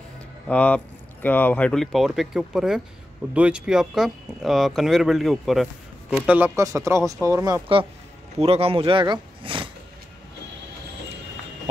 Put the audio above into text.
Hydraulic power pack के ऊपर है और 2 HP आपका कन्वेयर बेल्ट के ऊपर है। टोटल आपका 17 हॉर्स पावर में आपका पूरा काम हो जाएगा।